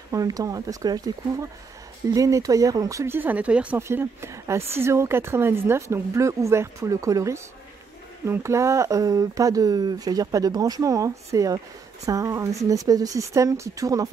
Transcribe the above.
En même temps, hein, parce que là je découvre. Les nettoyeurs, donc celui-ci c'est un nettoyeur sans fil à 6,99 €, donc bleu ou vert pour le coloris. Donc là, pas de, j'allais dire pas de branchement, hein, c'est une espèce de système qui tourne.